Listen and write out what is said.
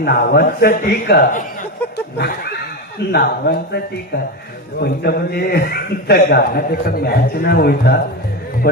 नावाचं ठीक आहे, नावांचं ठीक आहे, पण तर म्हणजे त्या गाण्यात एका मॅच नाही होईता.